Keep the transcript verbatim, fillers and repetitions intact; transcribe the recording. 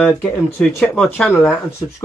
Uh, get them to check my channel out and subscribe.